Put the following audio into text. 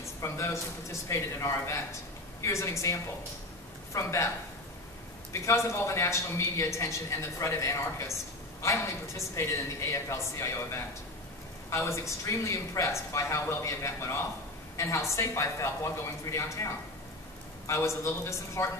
From those who participated in our event. Here's an example. From Beth. Because of all the national media attention and the threat of anarchists, I only participated in the AFL-CIO event. I was extremely impressed by how well the event went off and how safe I felt while going through downtown. I was a little disheartened.